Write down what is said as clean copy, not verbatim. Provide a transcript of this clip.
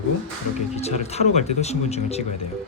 이렇게 기차를 타러 갈 때도 신분증을 찍어야 돼요.